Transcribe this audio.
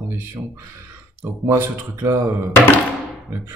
Conditions. Donc moi, ce truc-là,